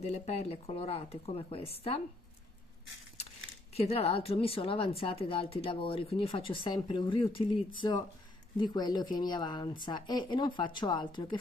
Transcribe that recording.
Delle perle colorate come questa, che tra l'altro mi sono avanzate da altri lavori, quindi io faccio sempre un riutilizzo di quello che mi avanza e non faccio altro che